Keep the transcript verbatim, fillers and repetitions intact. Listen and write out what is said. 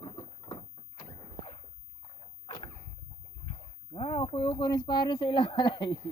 Ah, okay, okay rin pare sa ilang balay.